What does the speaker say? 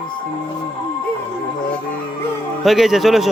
হয়ে গেছে, চলে এসো।